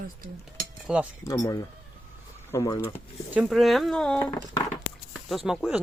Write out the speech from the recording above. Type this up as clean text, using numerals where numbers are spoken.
Клас. Нормально. Нормально. Всім приємно. Хто смакує.